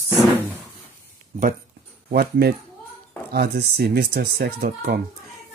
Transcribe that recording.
See, but what make others see? MrSex.com.